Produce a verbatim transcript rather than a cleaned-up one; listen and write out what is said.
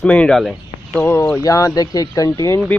में ही डालें। तो यहाँ देखिए कंटीन भी।